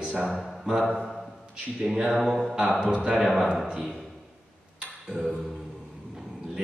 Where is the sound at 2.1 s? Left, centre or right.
Centre.